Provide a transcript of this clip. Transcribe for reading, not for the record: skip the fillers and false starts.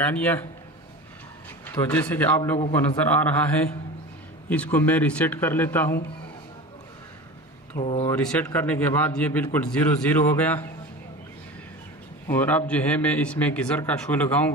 लिया। तो जैसे कि आप लोगों को नज़र आ रहा है, इसको मैं रीसेट कर लेता हूँ। तो रीसेट करने के बाद ये बिल्कुल 0 0 हो गया। और अब जो है मैं इसमें गीज़र का शो लगाऊंगा।